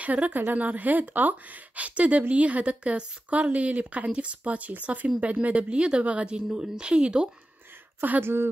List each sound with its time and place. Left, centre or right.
0.0 s a woman's voice: right
1.8 s a woman's voice: right
8.2 s a woman's voice: right